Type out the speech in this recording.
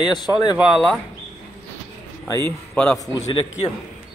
Aí é só levar lá. Aí parafuso ele aqui, ó.